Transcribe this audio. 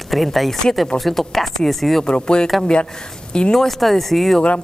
37% casi decidido, pero puede cambiar, y no está decidido gran